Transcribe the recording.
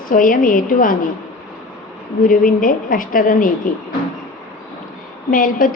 സ്വയം ഏറ്റുവാങ്ങി ഗുരുവിന്റെ കഷ്ടത നീക്കി.